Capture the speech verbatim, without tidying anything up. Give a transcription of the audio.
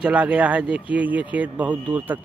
चला गया है। देखिए ये खेत बहुत दूर तक।